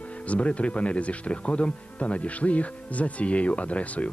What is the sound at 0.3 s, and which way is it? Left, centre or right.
Speech, left.